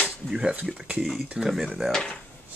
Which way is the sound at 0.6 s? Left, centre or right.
Right.